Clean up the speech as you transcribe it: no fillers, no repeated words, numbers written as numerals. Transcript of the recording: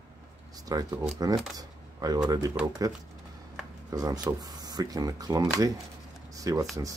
Let's try to open it. I already broke it because I'm so freaking clumsy. See what's inside.